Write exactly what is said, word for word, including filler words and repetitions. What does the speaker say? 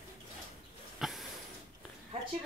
같이.